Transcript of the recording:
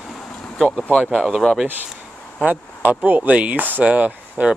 Got the pipe out of the rubbish. I brought these, they're a